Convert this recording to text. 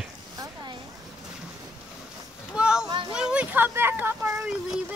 Okay. Well, when we come back up, are we leaving?